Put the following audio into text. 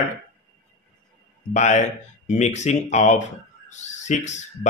By mixing of 6.